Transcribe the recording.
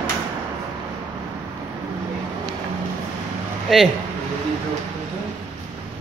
Eh.